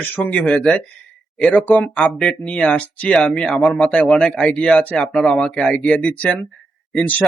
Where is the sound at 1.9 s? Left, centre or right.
Centre.